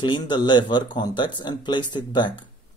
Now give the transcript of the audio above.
Cleaned the lever contacts and placed it back.